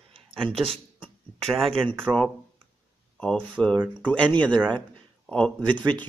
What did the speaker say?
and just drag and drop of to any other app with which